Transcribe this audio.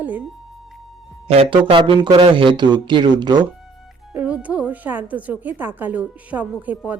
এত কাবিন করার হেতু কি রুদ্র? রুদ্ধ শান্ত চোখে তাকালো। সম্মুখে।